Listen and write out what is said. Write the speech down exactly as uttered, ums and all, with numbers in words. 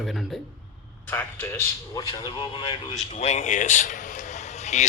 వినండి. Fact is, what Chandrababu Naidu is doing is, he